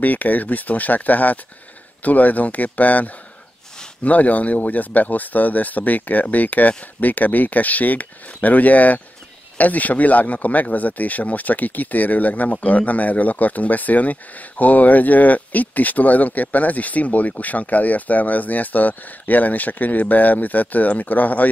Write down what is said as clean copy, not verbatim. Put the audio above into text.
Béke és biztonság, tehát tulajdonképpen nagyon jó, hogy ezt behoztad, ezt a béke, béke, béke, békesség, mert ugye ez is a világnak a megvezetése, most csak így kitérőleg, nem erről akartunk beszélni, hogy itt is tulajdonképpen ez is szimbolikusan kell értelmezni, ezt a Jelenések könyvében említett, amikor a